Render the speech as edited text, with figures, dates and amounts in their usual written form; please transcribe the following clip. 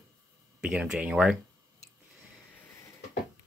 Beginning of January.